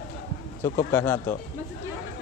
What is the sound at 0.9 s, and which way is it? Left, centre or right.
Speech, centre.